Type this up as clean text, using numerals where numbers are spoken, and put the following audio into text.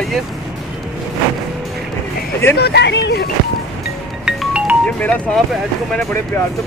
ये मेरा सांप है, इसको मैंने बड़े प्यार से।